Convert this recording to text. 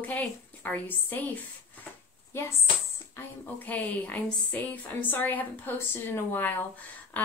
Okay, are you safe? Yes, I am okay. I'm safe. I'm sorry I haven't posted in a while.